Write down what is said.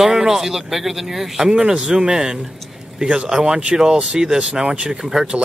No. Does he look bigger than yours? I'm going to zoom in because I want you to all see this and I want you to compare it to